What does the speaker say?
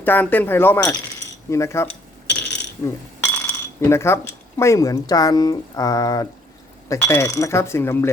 จานเต้นไพเราะมากนี่นะครับ นี่นะครับ ไม่เหมือนจาน แตกๆนะครับเสียงแหลม